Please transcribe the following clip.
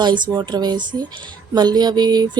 Ice water వేసి మళ్ళీ అవి.